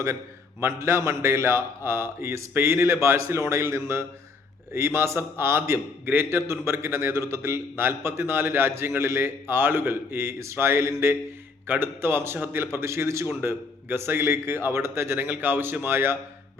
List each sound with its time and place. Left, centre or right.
0.6 s a man's voice: right
2.5 s a man's voice: right